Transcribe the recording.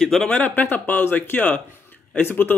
Dona Mayra, aperta a pausa aqui, ó. Esse botão.